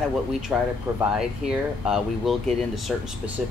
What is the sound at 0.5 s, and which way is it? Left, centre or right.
Speech, centre.